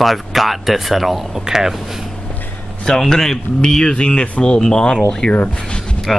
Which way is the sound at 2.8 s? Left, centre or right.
Centre.